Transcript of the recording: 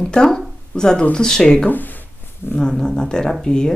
Então, os adultos chegam na terapia.